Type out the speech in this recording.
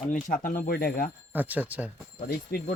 Only 97 টাকা। আচ্ছা আচ্ছা। স্পিড।